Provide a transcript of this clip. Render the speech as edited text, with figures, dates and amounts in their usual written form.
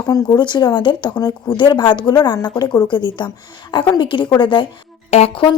যখন গরু ছিল আমাদের, তখন ওই খুদের ভাতগুলো রান্না করে গরুকে দিতাম। এখন বিক্রি করে দেয়। এখন।